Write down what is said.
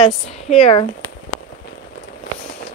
Here.